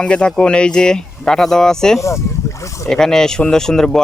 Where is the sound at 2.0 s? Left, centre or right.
Left.